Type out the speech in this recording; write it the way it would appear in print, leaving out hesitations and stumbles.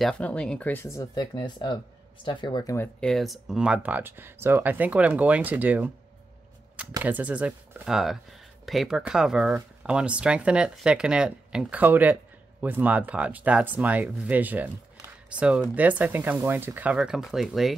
Definitely increases the thickness of stuff you're working with is Mod Podge. So I think what I'm going to do, because this is a paper cover, I want to strengthen it, thicken it, and coat it with Mod Podge. That's my vision. So this I think I'm going to cover completely.